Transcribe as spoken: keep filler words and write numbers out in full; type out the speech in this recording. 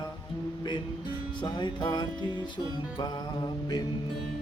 เป็นสายธารที่ชุ่มป่าเป็น